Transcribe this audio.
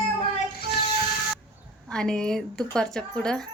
आणि दुपारच्या पुढं.